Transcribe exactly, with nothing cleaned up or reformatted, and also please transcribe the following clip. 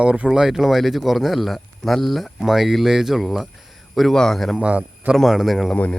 പവർഫുള്ളായിട്ടുള്ള mileage കുറഞ്ഞല്ല, നല്ല മൈലേജുള്ള ഒരു വാഹനം മാത്രമാണ് നിങ്ങളുടെ മുന്നിൽ.